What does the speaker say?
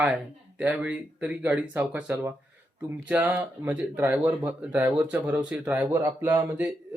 आहे, त्यावेळी तरी गाडी सावकाश चालवा. तुमच्या म्हणजे ड्रायव्हरच्या भरवसे, ड्रायव्हर आपला म्हणजे.